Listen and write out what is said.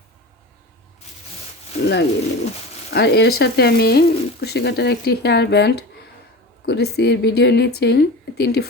লাগিয়ে নেব। আর এর সাথে আমি কুশিকাটার একটি হেয়ার ব্যান্ড করেছি, এর ভিডিও নিচেই তিনটি।